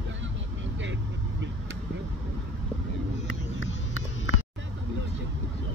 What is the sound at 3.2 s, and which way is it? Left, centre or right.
Vehicle, left.